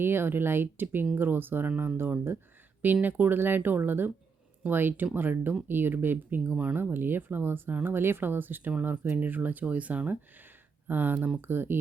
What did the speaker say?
ഒരു light pink rose ഒരെണ്ണം എന്തോ ഉണ്ട്. പിന്നെ കൂടുതലായിട്ടും ഉള്ളത് വൈറ്റും റെഡും ഈ ഒരു ബേബി പിങ്കുമാണ്. വലിയ ഫ്ലവേഴ്സാണ്. വലിയ ഫ്ലവേഴ്സ് ഇഷ്ടമുള്ളവർക്ക് വേണ്ടിയിട്ടുള്ള ചോയ്സാണ് നമുക്ക് ഈ.